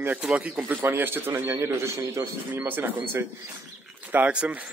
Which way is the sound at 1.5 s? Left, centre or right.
Right.